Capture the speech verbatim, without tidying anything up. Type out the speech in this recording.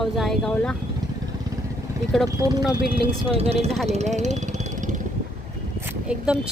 जायगावला. इकडं पूर्ण बिल्डिंग्स वगैरे झालेले आहे एकदम.